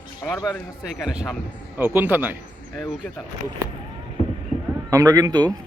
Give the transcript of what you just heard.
আমার বাড়ি হচ্ছে এখানে সামনে। ও, কোন থানায়? উকে থানা। আমরা কিন্তু